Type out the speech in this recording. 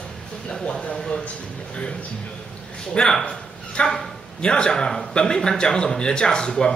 那我还在会有没有啦，你要想啊，本命盘讲什么？你的价值观。